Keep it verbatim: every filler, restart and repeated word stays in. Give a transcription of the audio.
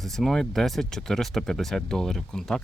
За ціною десять тисяч чотириста п'ятдесят доларів. Контакт.